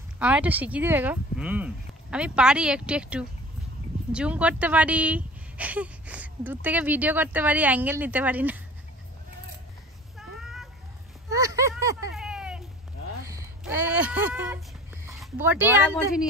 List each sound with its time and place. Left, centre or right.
0.2 s speech: centre
10.1 s cat: centre
11.2 s a sound: centre
15.0 s speech: centre